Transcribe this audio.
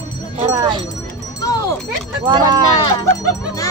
Waray. Two. Waray.